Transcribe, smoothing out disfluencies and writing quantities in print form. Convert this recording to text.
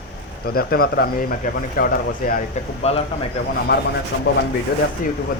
তো দেখতে পাত্র আমি এই মাইক্রোফোন একটা অর্ডার করছি, আর এটা খুব ভালো একটা মাইক্রোফোন। আমার মানে সম্ভব আমি ভিডিও দেখছি ইউটিউবে।